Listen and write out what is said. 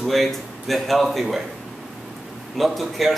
Weight the healthy way. Not to care.